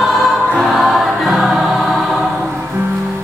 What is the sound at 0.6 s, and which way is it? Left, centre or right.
Choir, centre.